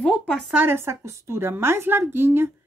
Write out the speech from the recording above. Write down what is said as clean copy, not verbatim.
Vou passar essa costura mais larguinha.